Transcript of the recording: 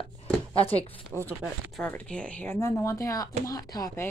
That takes a little bit forever to get here. And then the one thing I got from Hot Topic.